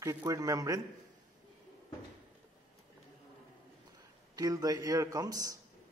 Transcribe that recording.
Cricoid membrane till the air comes.